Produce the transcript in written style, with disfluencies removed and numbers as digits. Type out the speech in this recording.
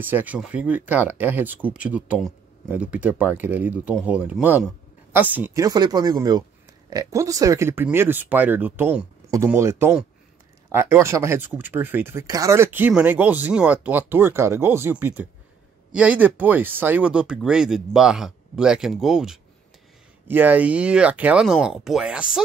Esse action figure, cara, é a Head Sculpt do Tom, né, do Peter Parker ali, do Tom Holland. Mano, assim, que nem eu falei pro amigo meu, quando saiu aquele primeiro Spider do Tom, o do moletom, eu achava a Head Sculpt perfeita. Eu falei, cara, olha aqui, mano, é igualzinho o ator, cara, igualzinho o Peter. E aí depois saiu a do Upgraded barra Black and Gold. E aí, aquela não, ó, pô, essa.